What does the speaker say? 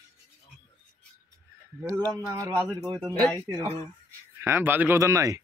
বললাম না আমার বাজির কবুতর নাই সেরকম। হ্যাঁ, বাজির কবুতর নাই।